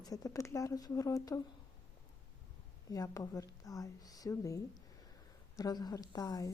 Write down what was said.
Петля розвороту. Я повертаю сюди, розгортаю.